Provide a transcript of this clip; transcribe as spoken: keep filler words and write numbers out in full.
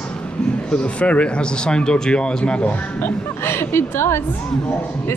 But the ferret has the same dodgy eye as Mad Eye. It does.